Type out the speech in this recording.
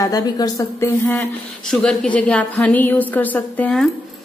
ज़्यादा भी कर सकते हैं, शुगर की जगह आप हनी यूज कर सकते हैं।